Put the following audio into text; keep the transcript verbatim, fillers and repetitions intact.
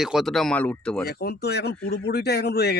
কতটা মাল উঠতে পারে? এখন তো এখন পুরোপুরিটা এখন রয়ে।